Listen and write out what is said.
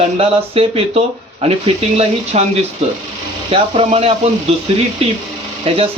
दंडाला सेप येतो आणि फिटिंगलाही छान दिसतं. त्याप्रमाणे आपण दुसरी टीप ह्याच्या.